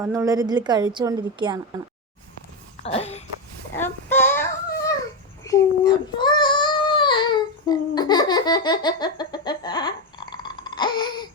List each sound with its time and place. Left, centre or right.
0.0 s a woman's voice: centre
2.8 s speech: left
3.8 s child singing: centre